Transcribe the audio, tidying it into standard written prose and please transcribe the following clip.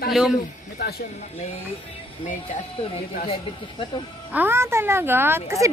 May taas yan. May taas to, 1970s pa to. Ah, talaga? Kasi